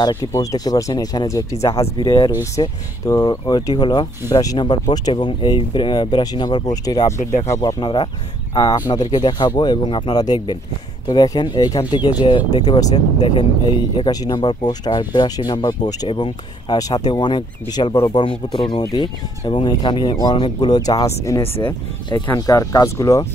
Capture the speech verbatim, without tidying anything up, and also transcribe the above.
আরেকটি পোস্ট দেখতে পাচ্ছেন, এখানে যে একটি জাহাজ বিড়ে রয়েছে। তো ওইটি হলো বিরাশি নম্বর পোস্ট এবং এই বিরাশি নম্বর পোস্টের আপডেট দেখাবো আপনারা, আপনাদেরকে দেখাবো এবং আপনারা দেখবেন। তো দেখেন এইখান থেকে যে দেখতে পাচ্ছেন, দেখেন এই একাশি নম্বর পোস্ট আর বিরাশি নম্বর পোস্ট এবং সাথে অনেক বিশাল বড় ব্রহ্মপুত্র নদী এবং এখানে অনেকগুলো জাহাজ এনেছে। এখানকার কাজগুলো।